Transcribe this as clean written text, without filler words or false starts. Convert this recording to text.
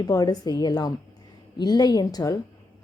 வழிபாடு செய்யலாம். இல்லையென்றால்.